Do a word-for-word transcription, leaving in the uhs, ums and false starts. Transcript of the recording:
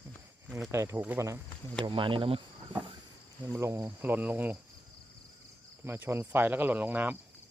ไม่รู้แต่ถูกหรือเปล่านะจะประมาณนี้แล้วมั้ง มันลงหล่นลง มาชนไฟแล้วก็หล่นลงน้ำ